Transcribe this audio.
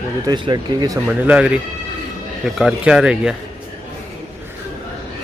मुझे तो इस लड़की की समझ नहीं लग रही ये कर क्या रही है।